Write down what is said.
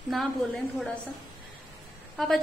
ना बोलें थोड़ा सा। आप।